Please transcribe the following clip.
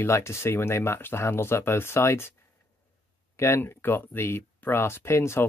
Like to see when they match the handles up both sides. Again, got the brass pins holding